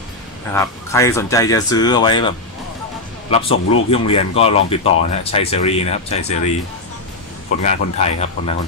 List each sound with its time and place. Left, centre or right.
0.6 s speech: centre
7.6 s speech: centre